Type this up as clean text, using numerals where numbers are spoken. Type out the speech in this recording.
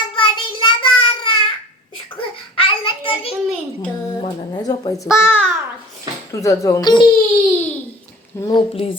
बारा आला तरी. मला नाही झोपायचं. 5. तुझा जाऊन. Please. No please.